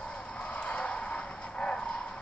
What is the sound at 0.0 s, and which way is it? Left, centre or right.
Vehicle, left.